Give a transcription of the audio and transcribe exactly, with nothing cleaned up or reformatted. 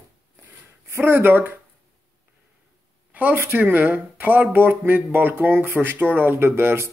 Fredag. Halvtimme, tar bort mitt balkong, förstår allt det där.